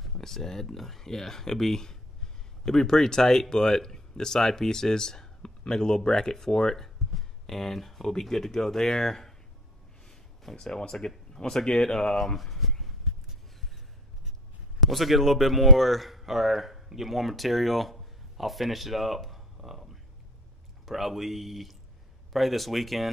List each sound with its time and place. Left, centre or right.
0.2 s speech: centre
7.0 s a sound: centre
7.4 s speech: centre
10.0 s a sound: centre
11.3 s speech: left
12.4 s speech: centre
14.8 s speech: centre